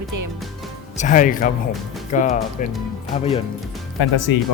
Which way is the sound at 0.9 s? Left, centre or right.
Centre.